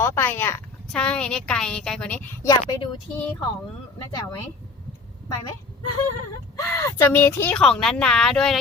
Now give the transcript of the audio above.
ไปอ่ะ ใช่เนี่ยไกลไกลกว่านี้ อยากไปดูที่ของน้าแจ๋วไหม ไปไหม จะมีที่ของน้านาด้วยนะ